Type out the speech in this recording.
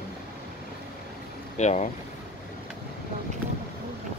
Ja.